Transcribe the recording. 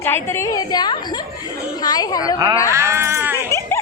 काहीतरी हे द्या, हाय हॅलो म्हणा.